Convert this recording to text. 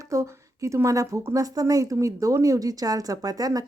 की तुम्हाला भूक नसतानाही तुम्ही 2 ऐवजी 4 चपात्या.